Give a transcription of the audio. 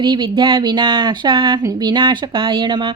श्रीविद्याविनाशकाय नमः.